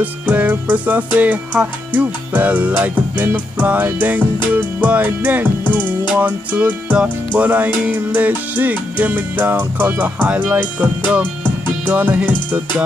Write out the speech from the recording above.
Clear. First I say hi, you felt like a finna fly, then goodbye, then you want to die. But I ain't let shit get me down, 'cause I high like a dove. We gonna hit the town.